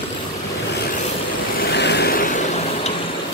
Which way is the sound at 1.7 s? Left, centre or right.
Left.